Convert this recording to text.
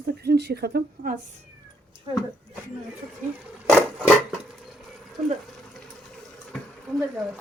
Pirinç yıkadım. Az. Şöyle şunları tutayım. Bunu da ilave.